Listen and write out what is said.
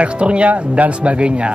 Teksturnya, dan sebagainya.